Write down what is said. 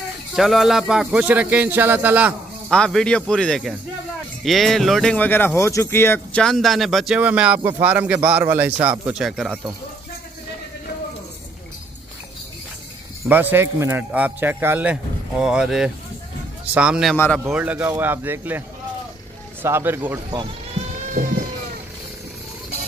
चलो अल्लाह पाक खुश रखे इंशाअल्लाह ताला। आप वीडियो पूरी देखें। ये लोडिंग वगैरह हो चुकी है, चंद दाने बचे हुए। मैं आपको फार्म के बाहर वाला हिस्सा आपको चेक कराता हूँ। बस एक मिनट आप चेक कर लें। और सामने हमारा बोर्ड लगा हुआ है, आप देख लें, साबिर गोट फार्म।